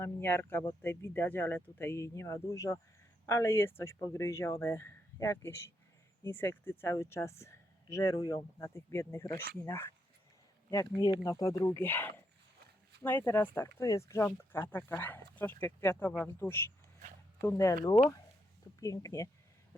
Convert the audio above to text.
Miniarka, bo tutaj widać, ale tutaj jej nie ma dużo, ale jest coś pogryzione. Jakieś insekty cały czas żerują na tych biednych roślinach. Jak nie jedno, to drugie. No i teraz tak, tu jest grządka taka troszkę kwiatowa wzdłuż tunelu. Tu pięknie.